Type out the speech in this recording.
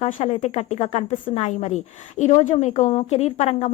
అవకాశాలు అయితే గట్టిగా కనిపిస్తున్నాయి. మరి ఈరోజు మీకు కెరీర్ పరంగా.